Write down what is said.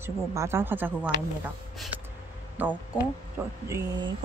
그리고 마자 화자 그거 아닙니다. 넣었고 이.